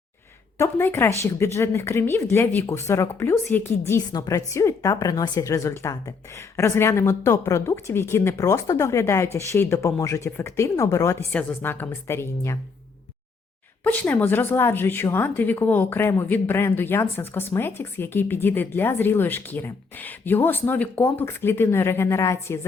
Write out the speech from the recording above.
Топ найкращих бюджетних кремів для віку 40+, які дійсно працюють та приносять результати. Розглянемо топ продуктів, які не просто доглядають, а ще й допоможуть ефективно боротися з ознаками старіння. Почнемо з розгладжуючого антивікового крему від бренду Janssen Cosmetics, який підійде для зрілої шкіри. В його основі комплекс клітинної регенерації.